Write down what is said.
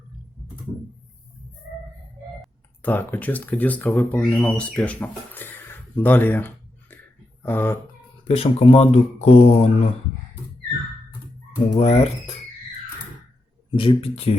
Так, очистка диска выполнена успешно. Далее пишем команду convert GPT.